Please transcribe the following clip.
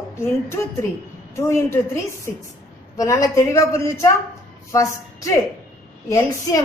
Into 3, 2 into 3 6. இப்போ நல்லா தெளிவாக புரிஞ்சுச்சா? First LCM.